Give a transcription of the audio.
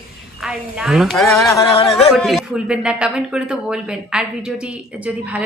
আর like করতে ভুলবেন না, কমেন্ট করে তো বলবেন। আর ভিডিওটি যদি ভালো